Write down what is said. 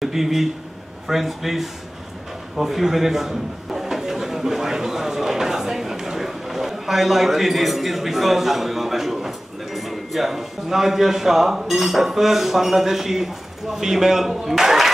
The TV friends, please, for a few minutes. Highlighted is because Nadia Shah, who is the first Bangladeshi female.